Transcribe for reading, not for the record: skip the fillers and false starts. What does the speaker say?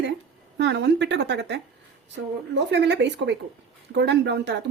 ಇದೆ ನೋಡೋಣ, ಒಂದು ಬಿಟ್ಟರೆ ಗೊತ್ತಾಗುತ್ತೆ. ಸೊ ಲೋ ಫ್ಲೇಮಲ್ಲೇ ಬೇಯಿಸ್ಕೋಬೇಕು, ಗೋಲ್ಡನ್ ಬ್ರೌನ್ ಥರ.